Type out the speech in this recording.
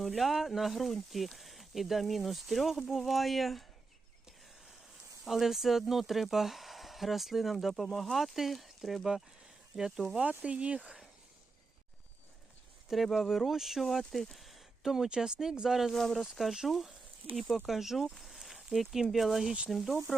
Нуля, на ґрунті і до мінус 3 буває. Але все одно треба рослинам допомагати, треба рятувати їх, треба вирощувати. Тому часник зараз вам розкажу і покажу, яким біологічним добривом.